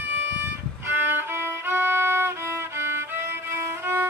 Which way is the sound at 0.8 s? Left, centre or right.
Right.